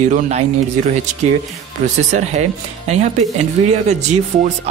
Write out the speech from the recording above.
980HK processor है। And यहाँ पे एनवीडिया का GeForce